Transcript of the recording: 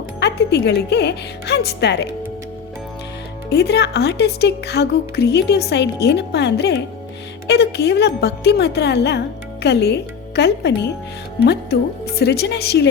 ಅತಿಥಿಗಳಿಗೆ ಹಂಚ್ತಾರೆ. ಇದರ ಆರ್ಟಿಸ್ಟಿಕ್ ಹಾಗೂ ಕ್ರಿಯೇಟಿವ್ ಸೈಡ್ ಏನಪ್ಪಾ ಅಂದರೆ, ಇದು ಕೇವಲ ಭಕ್ತಿ ಮಾತ್ರ ಅಲ್ಲ, ಕಲೆ, ಕಲ್ಪನೆ ಮತ್ತು ಸೃಜನಶೀಲತೆ.